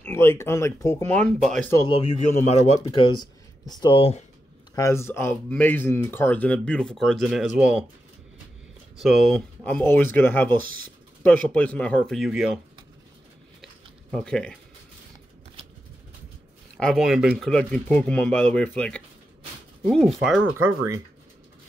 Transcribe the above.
Like, unlike Pokemon, but I still love Yu-Gi-Oh! No matter what, because it still has amazing cards in it, beautiful cards in it as well. So I'm always going to have a special place in my heart for Yu-Gi-Oh! Okay. I've only been collecting Pokemon, by the way, for like... Ooh, Fire Recovery.